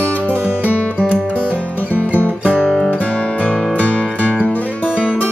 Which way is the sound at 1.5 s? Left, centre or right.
Right.